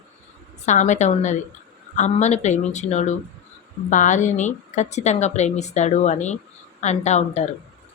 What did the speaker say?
సామెత ఉన్నది, అమ్మను ప్రేమించినోడు భార్యని ఖచ్చితంగా ప్రేమిస్తాడు అని అంటూ ఉంటారు.